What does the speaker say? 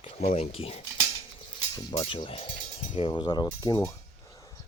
Маленький. Щоб бачили. Я його зараз откинув.